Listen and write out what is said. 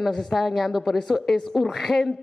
Nos está dañando, por eso es urgente.